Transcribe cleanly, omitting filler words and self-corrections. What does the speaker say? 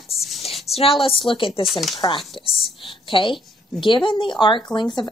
So now let's look at this in practice. Okay, given the arc length of